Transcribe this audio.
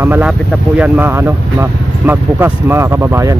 Malapit na po yan magbukas mga kababayan.